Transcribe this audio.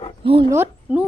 นู่นรถนู่น